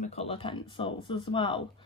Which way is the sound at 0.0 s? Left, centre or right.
Centre.